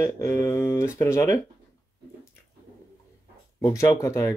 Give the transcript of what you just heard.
sprężary. Bo grzałka tak jak